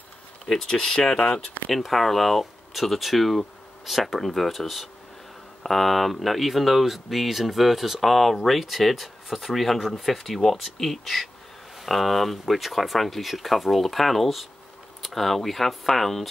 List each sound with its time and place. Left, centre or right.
0.5 s speech: centre
1.7 s speech: centre